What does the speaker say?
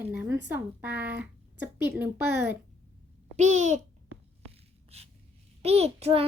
นะมันสองตา จะปิดหรือเปิด ปิด ปิด。